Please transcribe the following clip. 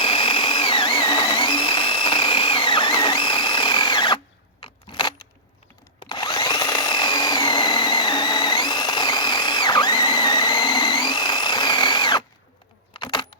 (no speech)